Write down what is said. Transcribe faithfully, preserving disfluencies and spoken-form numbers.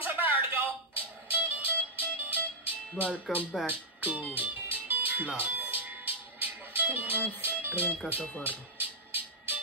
से बैठ जाओ। Welcome back to class. Train का सफ़र।